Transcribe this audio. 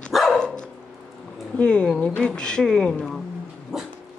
Vieni, piccino.